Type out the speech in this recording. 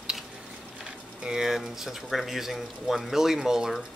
And since we're going to be using 1 millimolar